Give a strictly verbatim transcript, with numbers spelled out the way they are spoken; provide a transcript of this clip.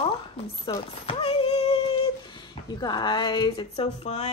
I'm so excited. You guys, it's so fun.